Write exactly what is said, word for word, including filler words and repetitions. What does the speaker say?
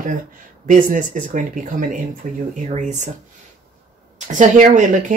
Business is going to be coming in for you, Aries. So here we're looking.